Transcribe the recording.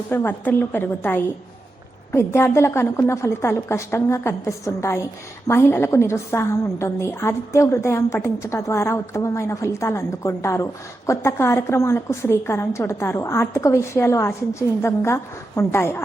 ఒత్తిళ్లు పెరుగుతాయి. విద్యార్థులకు అనుకున్న ఫలితాలు కష్టంగా కనిపిస్తుంటాయి. మహిళలకు నిరుత్సాహం ఉంటుంది. ఆదిత్య హృదయం పఠించటం ద్వారా ఉత్తమమైన ఫలితాలు అందుకుంటారు. కొత్త కార్యక్రమాలకు శ్రీకారం చుడతారు. ఆర్థిక విషయాలు ఆశించిన విధంగా ఉంటాయి.